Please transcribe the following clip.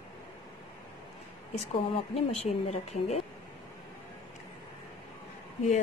इसको हम अपनी मशीन में रखेंगे। ये।